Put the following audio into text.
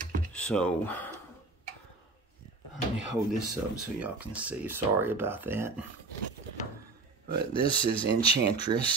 So let me hold this up so y'all can see. Sorry about that. But this is Enchantress.